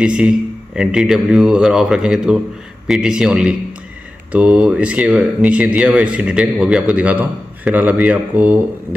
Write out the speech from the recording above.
NTW अगर of रखेंगे तो PTC only. तो इसके नीचे दिया हुआ है इसकी डिटेल, वो भी आपको दिखाता हूँ। फिलहाल अभी आपको।